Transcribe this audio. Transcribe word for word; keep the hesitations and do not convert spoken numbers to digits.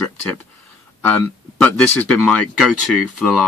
Drip tip. Um, but this has been my go-to for the last.